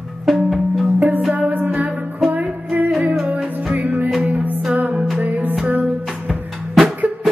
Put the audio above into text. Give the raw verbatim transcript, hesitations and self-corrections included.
'Cause I was never quite here, always dreaming of someplace else. I could